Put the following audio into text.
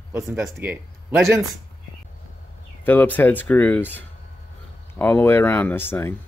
Let's investigate. Legends! Phillips head screws all the way around this thing.